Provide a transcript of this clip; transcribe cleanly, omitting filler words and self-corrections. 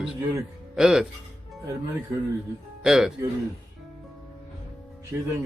Biz Yörük. Evet. Ermeni köylüyüz. Evet. Yörüyüz. Şeyden.